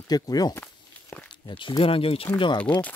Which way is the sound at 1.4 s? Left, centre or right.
Left.